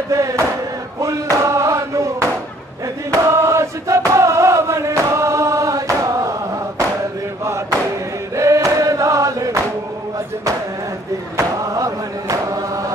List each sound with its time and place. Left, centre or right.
0.1 s a sound: right
1.3 s chant: right
8.4 s chant: right
11.3 s chant: right